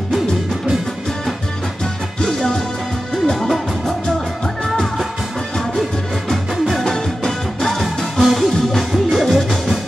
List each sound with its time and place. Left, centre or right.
2.2 s music: centre
6.8 s music: centre
7.8 s music: centre